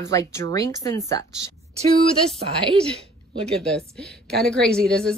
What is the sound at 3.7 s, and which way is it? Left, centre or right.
A woman's voice, centre.